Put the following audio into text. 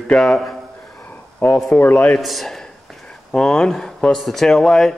Got all four lights on, plus the tail light.